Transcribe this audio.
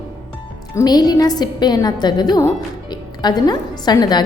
ಮೇಲಿನ ಸಿಪ್ಪೆಯನ್ನು ತೆಗೆದು ಅದನ್ನು ಸಣ್ಣದಾಗಿ.